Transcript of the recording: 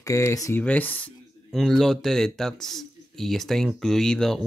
Que si ves un lote de TADS y está incluido.